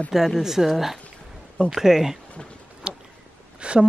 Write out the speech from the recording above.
That is okay. Some.